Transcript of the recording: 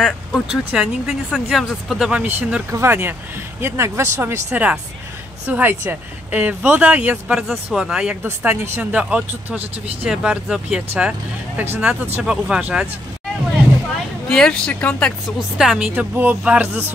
Uczucia. Nigdy nie sądziłam, że spodoba mi się nurkowanie. Jednak weszłam jeszcze raz. Słuchajcie, woda jest bardzo słona. Jak dostanie się do oczu, to rzeczywiście bardzo piecze. Także na to trzeba uważać. Pierwszy kontakt z ustami to było bardzo